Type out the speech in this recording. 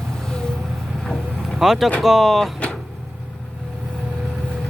หจก.